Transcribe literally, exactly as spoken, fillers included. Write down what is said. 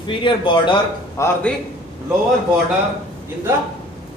Inferior border or the lower border in the.